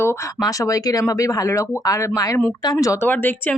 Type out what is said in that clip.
তো মা সবাইকে এরমভাবেই ভালো রাখুক। আর মায়ের মুখটা আমি যতবার দেখছি আমি।